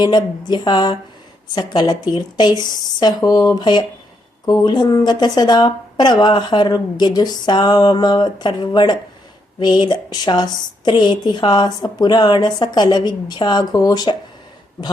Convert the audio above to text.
नद्यः सकलतीर्थैः सहोभय कूलङ्गत सदा प्रवाह ऋग्यजुस्सामथर्वण वेद शास्त्रेतिहास पुराण सकल विद्याघोष।